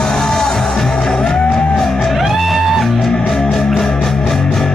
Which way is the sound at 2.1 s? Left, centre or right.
Centre.